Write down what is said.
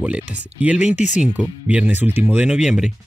Boletas. Y el 25, viernes último de noviembre,